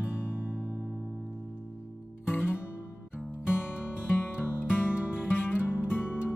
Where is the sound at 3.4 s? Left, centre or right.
Left.